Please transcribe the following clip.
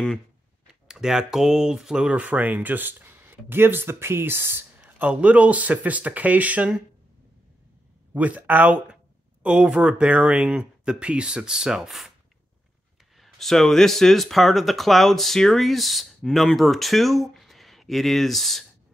That gold floater frame just gives the piece a little sophistication without overbearing the piece itself. So this is part of the Cloud series, number 2. It is